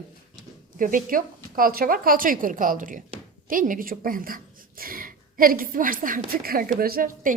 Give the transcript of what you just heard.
Göbek yok, kalça var. Kalça yukarı kaldırıyor. Değil mi birçok bayanda? Her ikisi varsa artık arkadaşlar.